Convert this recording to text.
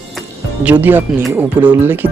যদি আপনি উপরে উল্লেখিত